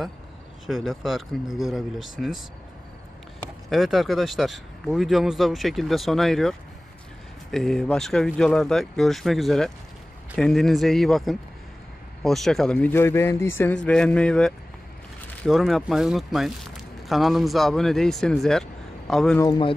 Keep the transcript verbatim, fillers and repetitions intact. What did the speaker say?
Şöyle farkını da görebilirsiniz. Evet arkadaşlar, bu videomuz da bu şekilde sona eriyor. Ee, başka videolarda görüşmek üzere. Kendinize iyi bakın. Hoşça kalın. Videoyu beğendiyseniz beğenmeyi ve yorum yapmayı unutmayın. Kanalımıza abone değilseniz eğer abone olmayı